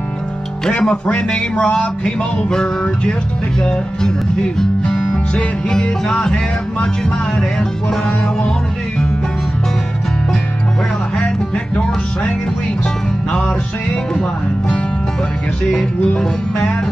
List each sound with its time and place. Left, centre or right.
0.7 s speech: left
11.1 s music: left